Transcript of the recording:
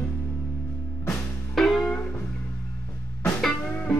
(no speech)